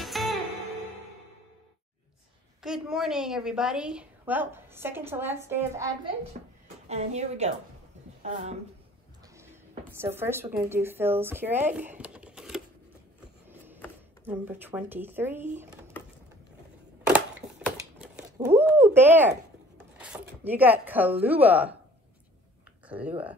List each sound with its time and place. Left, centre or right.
0.0 s music: centre
2.6 s a woman's voice: centre
6.4 s a woman's voice: right
6.9 s a woman's voice: right
9.9 s speech: centre
14.2 s a woman's voice: centre
17.9 s a sound: centre
18.5 s a woman's voice: centre
20.4 s a woman's voice: centre
22.8 s speech: centre